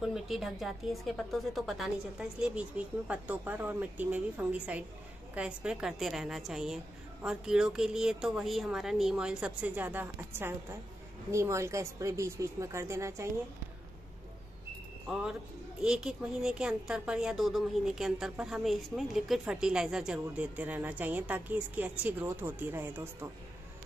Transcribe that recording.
मिट्टी ढक जाती है इसके पत्तों से तो पता नहीं चलता, इसलिए बीच बीच में पत्तों पर और मिट्टी में भी फंगिसाइड का स्प्रे करते रहना चाहिए। और कीड़ों के लिए तो वही हमारा नीम ऑयल सबसे ज़्यादा अच्छा होता है। नीम ऑयल का स्प्रे बीच बीच में कर देना चाहिए। और एक एक महीने के अंतर पर या दो दो महीने के अंतर पर हमें इसमें लिक्विड फर्टिलाइज़र ज़रूर देते रहना चाहिए ताकि इसकी अच्छी ग्रोथ होती रहे दोस्तों।